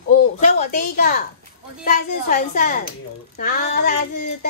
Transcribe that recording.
5，所以我第一个，再是陈胜，然后再来是。